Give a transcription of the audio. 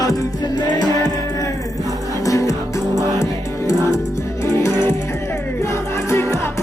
သူချစ်လေးရဲ့။